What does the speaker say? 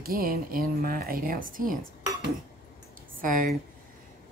Again, in my 8-ounce tins. So